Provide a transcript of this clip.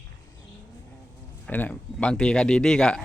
นะบางทีก็ดีๆก็